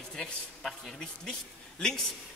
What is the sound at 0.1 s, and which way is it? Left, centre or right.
Speech, centre.